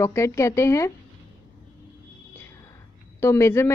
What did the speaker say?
ब्रॉकेट कहते हैं। तो मेजरमेंट।